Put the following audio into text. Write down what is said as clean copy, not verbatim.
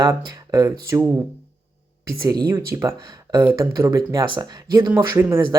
Цю піцерію, типа, там, де роблять м'ясо. Я думав, що він мене здасть.